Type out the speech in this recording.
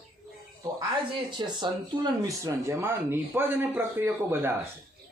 તો આ જે છે સંતુલન મિશ્રણ, જેમાં નિપજ અને પ્રક્રિયકો બધા હશે.